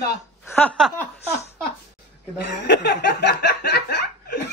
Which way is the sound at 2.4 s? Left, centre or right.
Left.